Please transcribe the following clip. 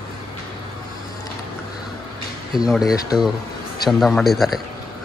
ಇಲ್ಲಿ ನೋಡಿ ಎಷ್ಟು ಚಂದ ಮಾಡಿದ್ದಾರೆ.